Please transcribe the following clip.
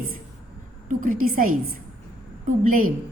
To criticize, to blame.